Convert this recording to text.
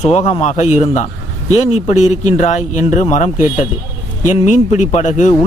சோகமாக இருந்தான். ஏன் இப்படி இருக்கின்றாய் என்று மரம் கேட்டது. என் மீன்பிடி படகு.